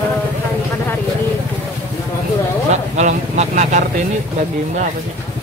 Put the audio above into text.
Pada hari ini. Mbak, kalau makna Kartini bagi Mbak apa sih?